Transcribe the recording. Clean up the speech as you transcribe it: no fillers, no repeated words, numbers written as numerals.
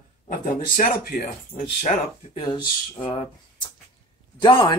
I've done the setup here. The setup is done.